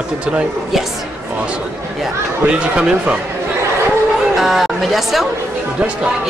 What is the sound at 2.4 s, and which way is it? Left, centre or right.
Speech, centre.